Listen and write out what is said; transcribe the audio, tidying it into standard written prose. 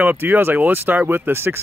Come up to you, I was like, well, let's start with the 6